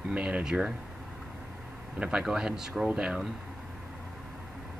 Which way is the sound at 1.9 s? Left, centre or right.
Centre.